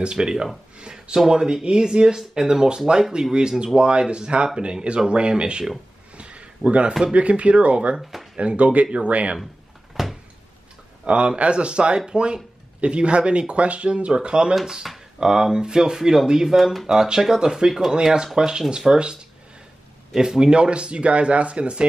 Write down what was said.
This video. So one of the easiest and the most likely reasons why this is happening is a RAM issue. We're going to flip your computer over and go get your RAM. As a side point, if you have any questions or comments, feel free to leave them. Check out the frequently asked questions first. If we notice you guys asking the same